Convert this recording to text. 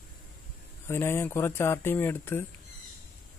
അതിനായി ഞാൻ കുറച്ച് ആർട്ടീമിയ എടുത്ത്.